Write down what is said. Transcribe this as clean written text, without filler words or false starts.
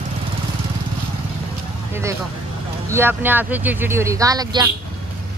ये देखो, ये अपने आप से चिड़चिड़ी हो रही है। कहाँ लग गया?